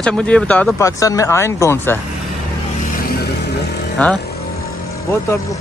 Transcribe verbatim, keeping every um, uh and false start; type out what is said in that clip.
अच्छा मुझे ये बता दो, पाकिस्तान में आइन कौन सा है? हाँ वो तो आपको।